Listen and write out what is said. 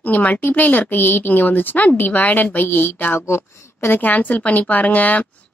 இங்கே மல்டிப்ளைல இருக்க 8 இங்கே வந்துச்சுன்னா டிவைடட் பை 8 ஆகும். இப்போ இதை கேன்சல் பண்ணி பாருங்க.